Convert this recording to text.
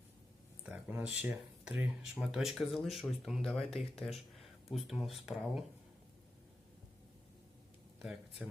Так, у нас ще три шматочки залишилось, тому давайте їх теж пустимо в справу. Так, це.